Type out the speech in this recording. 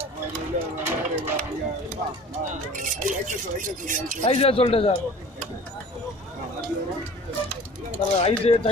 ஐஸே சொல்லிட்டேன் sir. Ice.